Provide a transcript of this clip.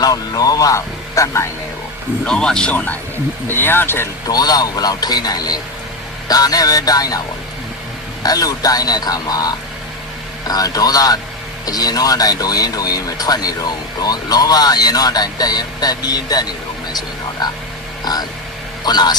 လောက်လောဘတတ်နိုင်လဲပေါ့၊ လောဘလျှော့နိုင်လဲ၊ အရင်ကထက်ဒေါသကိုဘယ်လောက်ထိန်းနိုင်လဲ၊ ဒါနဲ့ပဲတိုင်းတာပေါ့လေ။ အဲ့လိုတိုင်းတဲ့အခါမှာ ဒေါသအရင်တော့အတိုင်းဒုံရင်ဒုံရင်ပဲထွက်နေတော့ လောဘအရင်တော့အတိုင်းတက်ရင်တက်ပြီးတက်နေတော့မယ်ဆိုရင်တော့ ဒါခုန။